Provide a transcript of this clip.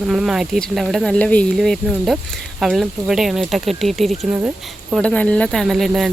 നമ്മൾ മാറ്റിയിട്ടുണ്ട്. അവിടെ നല്ല വെയിൽ വരുന്നുണ്ട്. അവളിപ്പോൾ ഇവിടെയാണ് കേട്ടോ കെട്ടിയിട്ടിരിക്കുന്നത്. ഇവിടെ നല്ല തണലുണ്ട്.